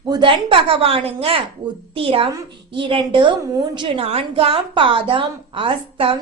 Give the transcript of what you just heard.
புதன் பகவானுங்க உத்திரம் 2, 3, 4ஆம் பாதம், அஸ்தம்.